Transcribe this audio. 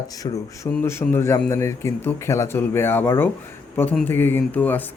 শুরু। সুন্দর সুন্দর জামদানির কিন্তু খেলা চলবে আবারও। প্রথম থেকে কিন্তু আজকে।